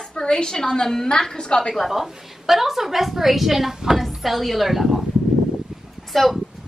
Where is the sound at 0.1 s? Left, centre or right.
Left.